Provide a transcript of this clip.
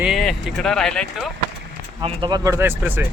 आणि इकडं राहिलाय तो अहमदाबाद बडोदा एक्सप्रेसवे.